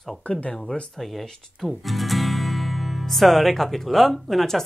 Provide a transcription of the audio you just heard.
Sau cât de în vârstă ești tu? Să recapitulăm, în această